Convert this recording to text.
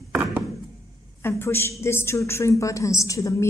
And push these two trim buttons to the middle.